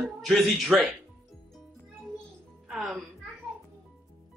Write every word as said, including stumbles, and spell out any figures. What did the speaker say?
Drizzy Drake. Um.